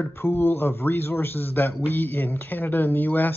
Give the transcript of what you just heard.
Pool of resources that we in Canada and the US.